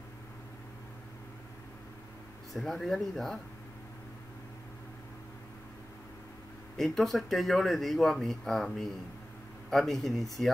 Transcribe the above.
Esa es la realidad. Entonces, ¿qué yo le digo a mis iniciados?